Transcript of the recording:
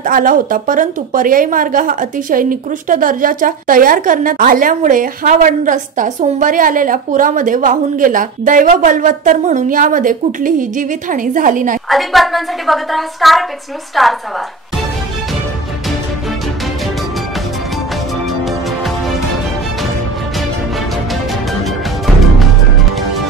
आला होता, परंतु पर्यायी मार्ग हा अतिशय निकृष्ट दर्जाचा तयार करण्यात आल्यामुळे हा वळण रस्ता सोमवारी आलेल्या पुरामध्ये वाहून गेला. दैव बलवत्तर म्हणून यामध्ये कुठलीही जीवितहानी झाली नाही. अधिक बातम्यांसाठी बघत रहा star apex news, star सवार.